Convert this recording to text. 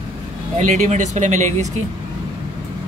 LED में display मिलेगी इसकी।